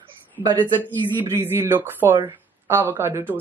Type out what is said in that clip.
But it's an easy breezy look for avocado toast.